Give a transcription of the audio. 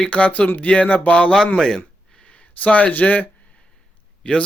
Tarikatım diyene bağlanmayın. Sadece yazı.